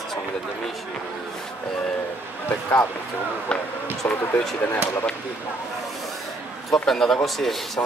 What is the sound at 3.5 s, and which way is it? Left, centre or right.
Speech, centre.